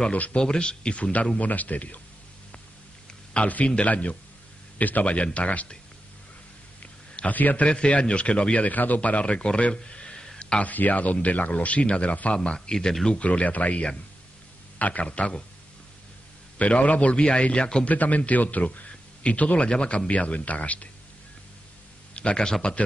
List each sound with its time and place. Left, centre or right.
0.1 s speech: left
0.4 s a man's voice: centre; by 2.0 s left
3.4 s speech: left
6.8 s a sound: left
7.6 s speech: left
8.6 s speech: left
10.4 s a sound: left
10.7 s speech: left; by 13.2 s centre
13.2 s speech: left
16.5 s speech: left
17.8 s a man's voice: left
22.1 s a man's voice: left